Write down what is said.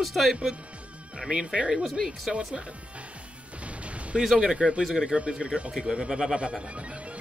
Type, but I mean, Fairy was weak, so it's not. Please don't get a crit. Please don't get a crit. Please don't get a crit. Okay, go.